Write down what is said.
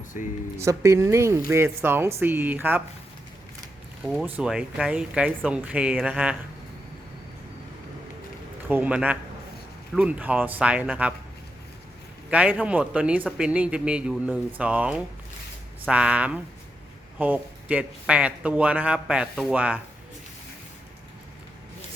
4 Spinning weight 24ครับ โอ้สวยไกด์ไกด์ทรงเคนะฮะ โทมนะ รุ่น tall size นะครับ ไกด์ทั้งหมดตัวนี้ spinning จะมีอยู่ 1 2 3 6 7 8 ตัวนะครับ 8 ตัว